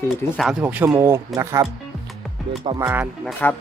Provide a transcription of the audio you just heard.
4-36 ชั่วโมงนะครับ โดยประมาณนะครับ